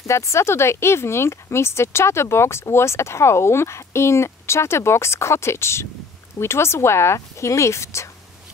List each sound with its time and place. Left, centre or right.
0.0 s speech: left